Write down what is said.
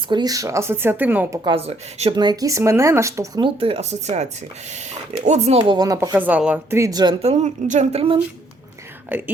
Скоріш асоціативного показує, щоб на якісь мене наштовхнути асоціації. От знову вона показала твій джентльмен.